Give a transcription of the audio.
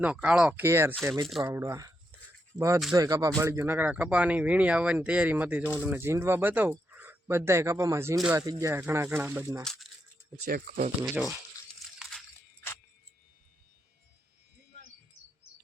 નો કાળો કેર છે મિત્રો આવડો. આ બધોય કપા બળી ગયો. નકરા કપાની વીણી આવવાની તૈયારી હતી. જો હું તમને ઝીંડવા બતાવું, બધાય કપામાં ઝીંડવા થઈ ગયા ઘણા ઘણા બધા. ચેક કરો તમે, જો.